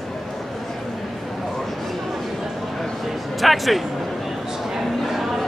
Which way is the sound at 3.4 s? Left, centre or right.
Centre.